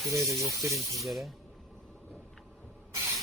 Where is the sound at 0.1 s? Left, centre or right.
Right.